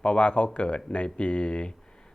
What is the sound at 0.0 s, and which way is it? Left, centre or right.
Speech, left.